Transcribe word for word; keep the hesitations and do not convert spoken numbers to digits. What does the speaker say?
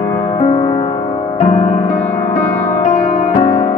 (no speech)